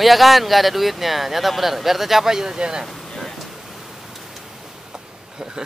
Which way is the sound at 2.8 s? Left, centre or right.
Centre.